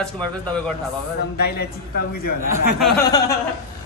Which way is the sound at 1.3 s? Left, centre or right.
Left.